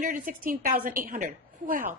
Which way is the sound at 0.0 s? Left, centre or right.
Right.